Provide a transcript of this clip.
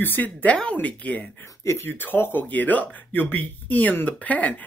You sit down again. If you talk or get up, you'll be in the pen.